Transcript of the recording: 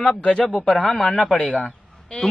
आप गजब हो, पर हाँ मानना पड़ेगा।